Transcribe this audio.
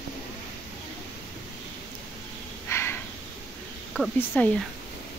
Kok bisa ya?